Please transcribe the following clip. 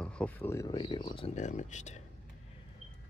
Hopefully the radiator wasn't damaged.